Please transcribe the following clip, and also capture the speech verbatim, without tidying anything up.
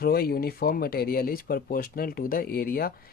Through a uniform material is proportional to the area.